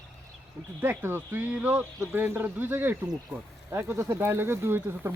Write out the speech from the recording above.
তুই দেখতেছস, তুই হলো তোর ব্রেনটারে দুই জায়গায় একটু মুভ কর। এক হচ্ছে ডায়লগে, দুই হইতেছে তোর।